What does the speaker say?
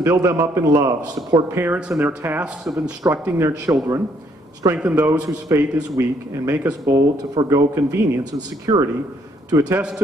Build them up in love, support parents in their tasks of instructing their children, strengthen those whose faith is weak, and make us bold to forego convenience and security to attest to